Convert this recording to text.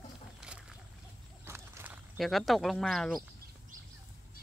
เดี๋ยวก็ตกลงมาลูก